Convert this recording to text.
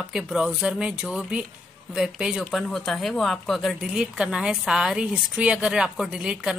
आपके ब्राउज़र में जो भी web page open होता है वो आपको अगर डिलीट करना है, सारी हिस्ट्री अगर आपको डिलीट करना।